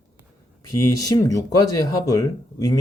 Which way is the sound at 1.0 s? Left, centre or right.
Centre.